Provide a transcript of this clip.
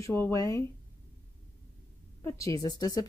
Way, but Jesus disappeared.